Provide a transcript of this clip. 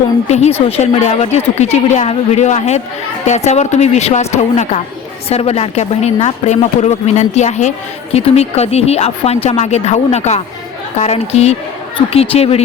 कोणतेही सोशल मीडियावर जे चुकीचे व्हिडिओ आहेत त्याच्यावर तुम्ही विश्वास ठेवू नका. सर्व लाडक्या बहिणींना प्रेमपूर्वक विनंती आहे की तुम्ही कधीही अफवांच्या मागे धावू नका, कारण की चुकीचे व्हिडिओ.